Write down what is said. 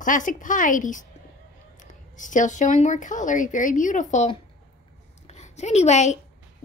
Classic pied. He's still showing more color. He's very beautiful. So anyway,